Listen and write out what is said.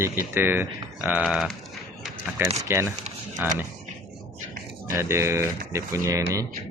Kita akan scan lah. Ni ada dia punya ni.